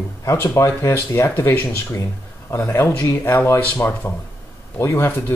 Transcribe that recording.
How to bypass the activation screen on an LG Ally smartphone. All you have to do